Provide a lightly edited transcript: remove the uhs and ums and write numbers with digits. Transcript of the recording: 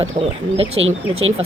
பார்த்துக்கோங்க. இந்த செயின்.